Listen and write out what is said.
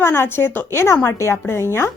છે. તો એના માટે આપણે અહીંયા